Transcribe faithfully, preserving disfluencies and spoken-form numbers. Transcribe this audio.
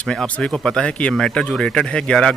में आप सभी को पता है कि ये मैटर जो रेटेड है ग्यारह।